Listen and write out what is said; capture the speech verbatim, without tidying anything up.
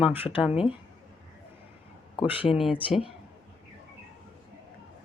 মাংসটা আমি কষিয়ে নিয়েছি।